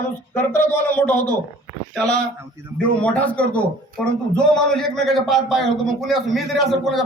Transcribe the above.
माणूस कर्तृत्वानं मोठा होतो त्याला देव मोठाच करतो, परंतु जो माणूस एकमेकाच्या पायात पाय घालतो, मग कुणी असो, मी जरी असं कोणाच्या.